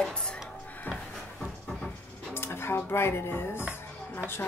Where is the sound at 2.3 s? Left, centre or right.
Left.